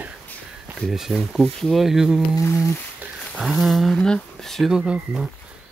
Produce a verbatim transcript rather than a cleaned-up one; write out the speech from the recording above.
Песенку свою, а нам все равно.